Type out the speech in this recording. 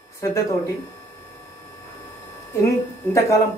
శ్రద్ధతోటి ఇంతకాలం.